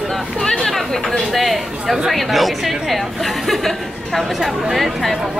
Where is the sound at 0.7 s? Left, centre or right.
Centre.